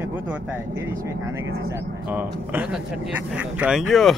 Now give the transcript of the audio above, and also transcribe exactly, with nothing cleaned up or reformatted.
खुद होता है, फिर इसमें खाने के साथ में। हाँ। बहुत अच्छा टेस्ट होता है। Thank you.